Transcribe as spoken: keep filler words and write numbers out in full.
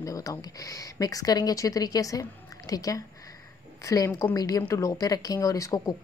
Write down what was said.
में बताऊंगी। मिक्स करेंगे अच्छे तरीके से, ठीक है। फ्लेम को medium to low पे रखेंगे और इसको कुक।